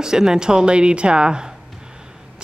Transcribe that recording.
And then told Lady to